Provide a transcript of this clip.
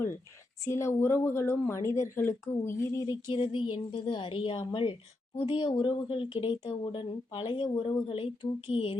சில உறவுகளும் மனிதர்களுக்கு உயிர் இருக்கிறது என்பது அறியாமல் புதிய உறவுகள் கிடைத்தவுடன் பழைய உறவுகளை தூக்கி.